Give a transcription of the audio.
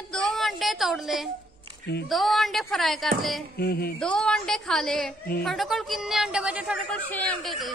दो अंडे तोड़ ले, दो अंडे फ्राई कर ले, दो अंडे खा ले। थोड़े कोल किन्ने अंडे बचे? थोड़े कोल 6 अंडे थे।